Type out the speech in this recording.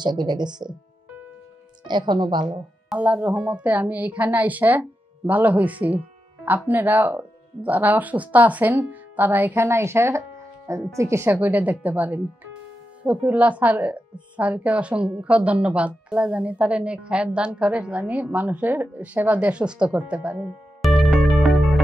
করে গেছে, এখনো ভালো। আল্লাহর রহমতে আমি এইখানে এসে ভালো হয়েছি। আপনারা যারা অসুস্থ আছেন তারা এখানে এসে চিকিৎসা করে দেখতে পারেন। শফিউল্লাহ স্যারকে অসংখ্য ধন্যবাদ। আল্লাহ জানি তার এনে খায়ের দান করে, জানি মানুষের সেবা দিয়ে সুস্থ করতে পারে।